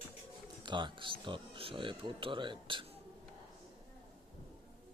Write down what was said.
Так, стоп, що є повторити.